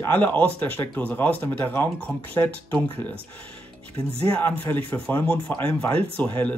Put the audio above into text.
Alle aus der Steckdose raus, damit der Raum komplett dunkel ist. Ich bin sehr anfällig für Vollmond, vor allem weil es so hell